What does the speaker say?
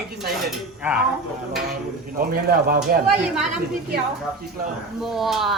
ผมเห็นแล้วบ่าวแค้น ว่ายีมาน้ำพี่เกียว บัว